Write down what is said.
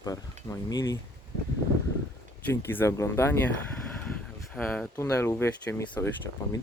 Super, moi mili. Dzięki za oglądanie. W tunelu, wierzcie mi, są jeszcze pomidory.